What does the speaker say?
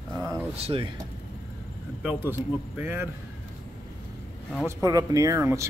Let's see. That belt doesn't look bad. Let's put it up in the air and let's see.